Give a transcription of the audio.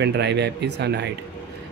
Drive app is unhide.